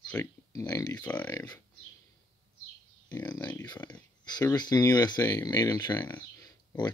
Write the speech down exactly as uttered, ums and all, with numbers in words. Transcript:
It's like ninety-five. Yeah, ninety-five. Serviced in U S A, made in China.